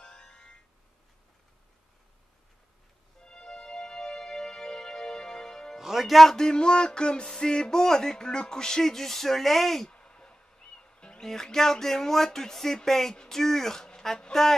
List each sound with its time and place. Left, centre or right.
0.0 s music: centre
3.2 s music: centre
5.8 s a man's voice: centre
6.3 s a sound: centre
9.8 s speech: centre